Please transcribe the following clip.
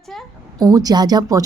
ও যা যা।